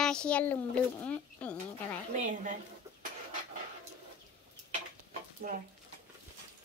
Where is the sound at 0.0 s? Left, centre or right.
Centre.